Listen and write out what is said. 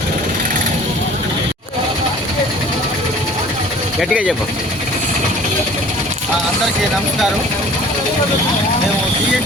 గట్టిగా చెప్పు. అందరికీ నమస్కారం. మేము.